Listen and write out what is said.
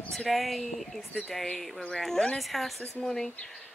Today is the day where we're at Nonna's house this morning.